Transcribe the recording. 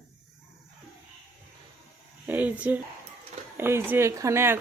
এই যে এখানে।